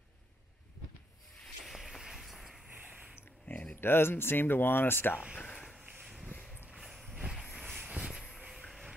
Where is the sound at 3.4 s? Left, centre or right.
Left.